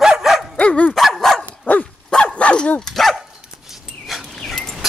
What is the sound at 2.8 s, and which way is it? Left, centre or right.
Dog, centre.